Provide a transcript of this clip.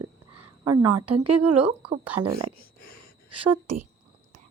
ওর নটঙ্কিগুলো খুব ভালো লাগে সত্যি।